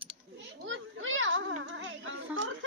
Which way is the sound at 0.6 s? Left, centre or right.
Right.